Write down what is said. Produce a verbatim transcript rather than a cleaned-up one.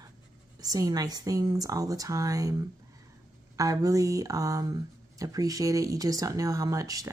saying nice things all the time. I really um, appreciate it. You just don't know how much.